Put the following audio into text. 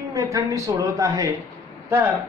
मेथडनी सोडवत आहे. तर.